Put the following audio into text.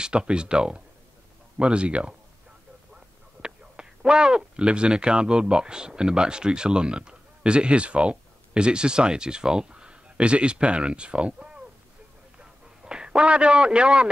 Stop his dole? Where does he go? Well... Lives in a cardboard box in the back streets of London. Is it his fault? Is it society's fault? Is it his parents' fault? Well, I don't know.